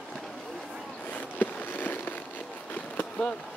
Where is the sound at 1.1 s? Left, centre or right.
Left.